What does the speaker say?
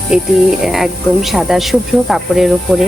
এটি একদম সাদা শুভ্র কাপড়ের উপরে।